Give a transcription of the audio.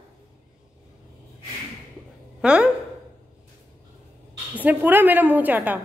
हाँ, इसने पूरा मेरा मुंह चाटा।